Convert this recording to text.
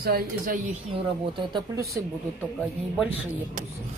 За їхню работу. Это плюсы будут только одни, большие плюсы.